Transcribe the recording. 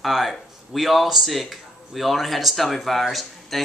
Alright, we all sick. We all done had a stomach virus.